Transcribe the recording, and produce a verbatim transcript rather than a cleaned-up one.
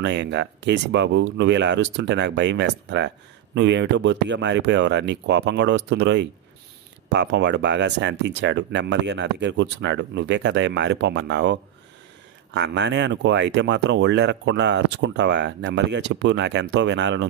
అనునయంగా, కేశిబాబు, నువ్వు ఇలా అరుస్తుంటే నాకు భయం వేస్తుందిరా. నువ్వేమిటో బొత్తిగా మారిపోయావురా, నీకు కోపం కూడా వస్తుంది రోయ్. పాపం వాడు బాగా శాంతించాడు. నెమ్మదిగా నా దగ్గర కూర్చున్నాడు. నువ్వే కదా మారిపోమన్నావు. అన్నానే అనుకో, అయితే మాత్రం ఒళ్ళెరగకుండా అరుచుకుంటావా? నెమ్మదిగా చెప్పు, నాకెంతో వినాలను.